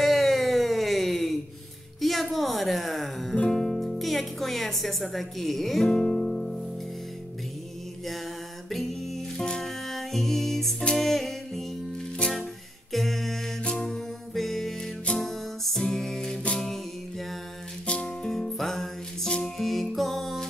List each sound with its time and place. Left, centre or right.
0.0 s a sound: centre
2.0 s music: centre
5.9 s music: centre
8.6 s music: centre
9.4 s music: centre
9.7 s music: centre
12.2 s music: left
12.9 s a sound: centre
13.8 s music: centre
18.0 s music: centre